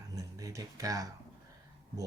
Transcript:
1 ได้เลข 9 บวก